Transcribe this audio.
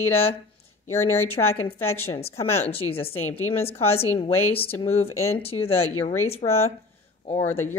Urinary tract infections, come out in Jesus' name. Demons causing waste to move into the urethra or the